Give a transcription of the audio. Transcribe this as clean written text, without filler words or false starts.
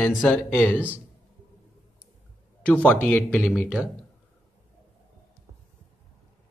Answer is 248 millimeter.